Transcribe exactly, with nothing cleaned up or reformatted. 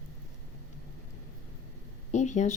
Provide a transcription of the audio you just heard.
І в'яжемо.